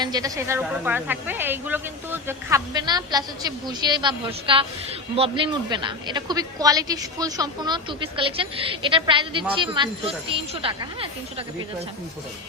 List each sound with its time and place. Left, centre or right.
0.0 s speech: centre